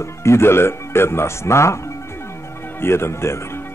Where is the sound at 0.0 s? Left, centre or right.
Left.